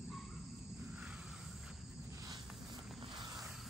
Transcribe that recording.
(no speech)